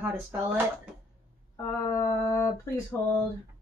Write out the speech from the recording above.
How to spell it? Please hold.